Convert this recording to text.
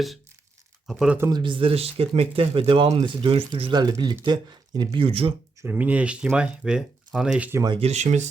Aparatımız bizlere eşlik etmekte ve devamında ise dönüştürücülerle birlikte yine bir ucu şöyle mini HDMI ve ana HDMI girişimiz.